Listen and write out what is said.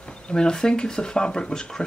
I mean, I think if the fabric was